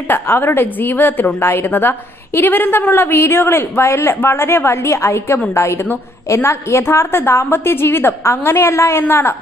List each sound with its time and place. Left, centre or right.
0.1 s a woman's voice: left